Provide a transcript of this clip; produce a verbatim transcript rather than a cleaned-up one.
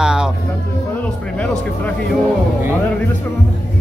Fue de los primeros que traje yo. A ver, diles, Fernando.